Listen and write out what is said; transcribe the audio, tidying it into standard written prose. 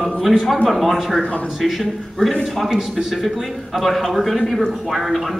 When we talk about monetary compensation, we're going to be talking specifically about how we're going to be requiring